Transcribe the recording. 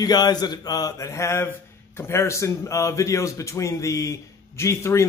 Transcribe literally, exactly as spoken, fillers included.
You guys that, uh, that have comparison uh, videos between the G three and